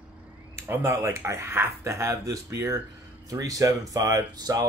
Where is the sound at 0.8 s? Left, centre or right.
Right.